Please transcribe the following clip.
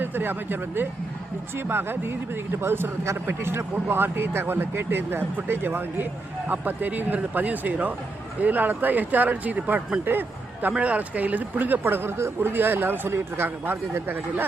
துறை அமைச்சர் வந்து நிச்சயமாக நீதிபதி கிட்ட பதில் சொல்கிறதுக்கான பெட்டிஷனை போடுவோம். ஆர்டிஐ தகவலை கேட்டு இந்த ஃபுட்டேஜை வாங்கி அப்போ தெரியுங்கிறத பதிவு செய்கிறோம். இதனால தான் ஹெச்ஆர்என்சி டிபார்ட்மெண்ட்டு தமிழக அரசு கையிலேருந்து பிடுங்கப்படுகிறது உறுதியாக எல்லாரும் சொல்லிகிட்டு இருக்காங்க பாரதிய ஜனதா கட்சியில்.